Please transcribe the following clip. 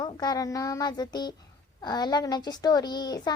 कारण माझं ती लग्नाची स्टोरी.